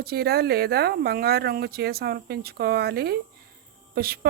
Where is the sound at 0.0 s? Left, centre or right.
Right.